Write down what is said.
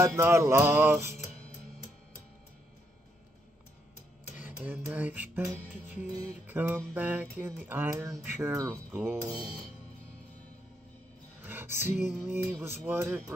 Not lost. And I expected you to come back in the iron chair of gold. Seeing me was what it